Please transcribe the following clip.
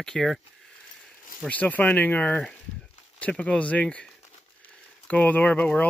Here, we're still finding our typical zinc gold ore, but we're